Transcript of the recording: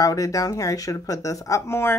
Crowded down here. I should have put this up more.